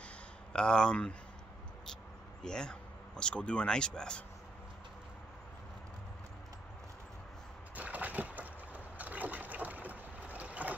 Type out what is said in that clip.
Yeah, let's go do an ice bath.